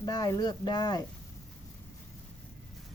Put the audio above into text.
ได้เลือกได้